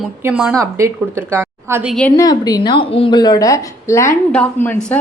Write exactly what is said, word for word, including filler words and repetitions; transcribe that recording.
முக்கியமான அப்டேட் கொடுத்துருக்காங்க. அது என்ன அப்படின்னா, உங்களோட லேண்ட் டாக்குமெண்ட்ஸை.